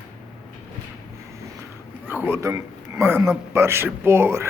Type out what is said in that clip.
Виходимо ми на перший поверх.